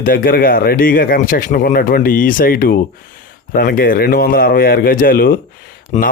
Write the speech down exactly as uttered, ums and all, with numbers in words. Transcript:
దగ్గరగా రెడీగా కన్స్ట్రక్షన్కు ఉన్నటువంటి ఈ సైటు మనకి రెండు వందల అరవై ఆరు గజాలు.